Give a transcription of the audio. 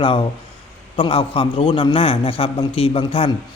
เรา ต้องเอาความรู้นำหน้านะครับ บางทีบางท่าน